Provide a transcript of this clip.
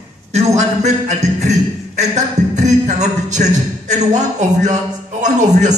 You had made a decree, and that decree cannot be changed. And one of your